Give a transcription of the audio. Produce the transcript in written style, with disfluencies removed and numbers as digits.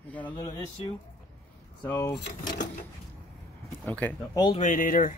We got a little issue. So, okay, the old radiator.